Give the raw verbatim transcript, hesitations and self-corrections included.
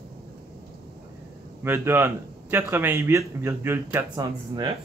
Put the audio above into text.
Me donne quatre-vingt-huit virgule quatre cent dix-neuf.